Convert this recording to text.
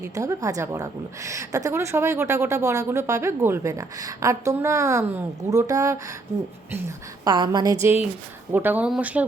দিতে হবে ভাজা বড়াগুলো, তাতে করে সবাই গোটা গোটা বড়াগুলো পাবে, গলবে না। আর তোমরা গুঁড়োটা মানে যেই গোটা গরম মশলার।